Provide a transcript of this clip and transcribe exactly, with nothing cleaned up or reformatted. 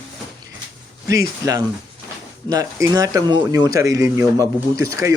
Please lang na ingatan mo yung sarili niyo, mabubuntis kayo.